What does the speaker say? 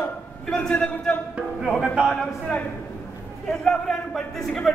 ഇവർ ചെയ്ത കുറ്റം? ലോകത്താൽ അവശരായി എല്ലാവരും പരിത്യസിക്കപ്പെട്ടു.